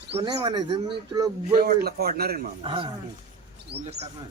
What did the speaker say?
तो नाही म्हणायचं मी तुला शेवटला फोडणार आहे मामा. हा. उल्लेख करणार.